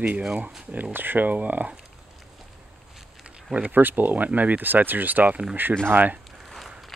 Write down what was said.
Video, it'll show where the first bullet went. Maybe the sights are just off and I'm shooting high.